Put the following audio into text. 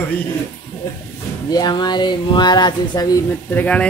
ये हमारे मुहारा से सभी मित्रगण।